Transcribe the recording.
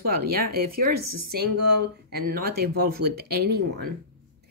Well, yeah, if you're single and not involved with anyone,